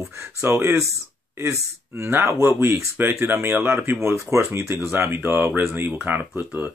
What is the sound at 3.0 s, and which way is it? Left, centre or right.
Speech, right.